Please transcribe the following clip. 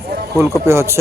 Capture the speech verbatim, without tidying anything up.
ফুলকপি হচ্ছে।